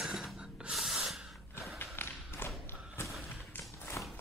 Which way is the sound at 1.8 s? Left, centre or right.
Left.